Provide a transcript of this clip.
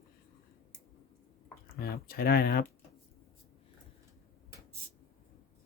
นะครับใช้ได้นะครับ